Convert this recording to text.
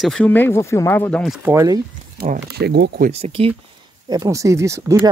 Eu filmei, vou filmar, vou dar um spoiler aí. Ó, chegou coisa. Isso aqui é para um serviço do